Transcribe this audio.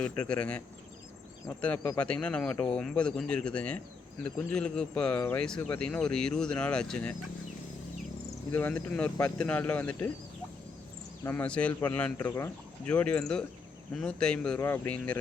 விட்டுருக்குறேங்க. மொத்தம் இப்போ பார்த்திங்கன்னா நம்மகிட்ட 9 குஞ்சு இருக்குதுங்க. இந்த குஞ்சுகளுக்கு இப்போ வயசு பார்த்திங்கன்னா ஒரு 20 நாள் ஆச்சுங்க. இது வந்துட்டு இன்னொரு 10 நாளில் வந்துட்டு நம்ம சேல் பண்ணலான்ட்டு இருக்கிறோம். ஜோடி வந்து 350 ரூபா அப்படிங்கிற.